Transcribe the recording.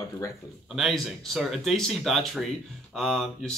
Directly. Amazing. So a DC battery, you